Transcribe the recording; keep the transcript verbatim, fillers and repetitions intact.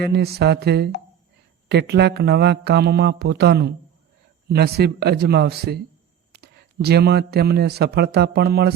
સાથે કેટલાક નવા કામમાં પોતાનું નસીબ અજમાવશે, જેમાં તેમને સફળતા પણ મળશે.